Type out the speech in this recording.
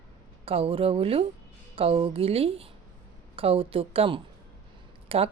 కౌరవులు, కౌగిలి, కౌతుకం.